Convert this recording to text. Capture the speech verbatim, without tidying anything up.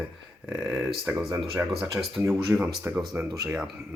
Z tego względu, że ja go za często nie używam, z tego względu, że ja